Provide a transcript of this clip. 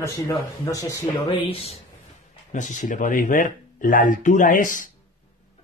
No sé si lo veis, no sé si lo podéis ver, la altura es